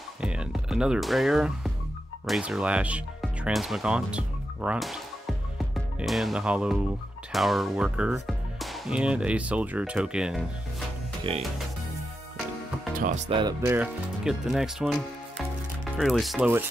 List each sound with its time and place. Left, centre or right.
0.2 s speech: centre
11.3 s music: right
12.9 s speech: right
13.3 s speech: centre